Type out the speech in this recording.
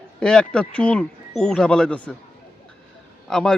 এই একটা চুল ও উঠা ফেলাইতেছে। আমার।